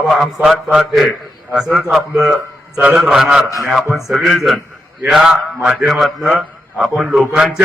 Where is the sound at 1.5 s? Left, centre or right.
Centre.